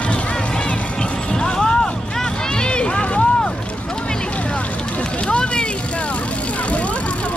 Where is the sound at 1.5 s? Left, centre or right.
Centre.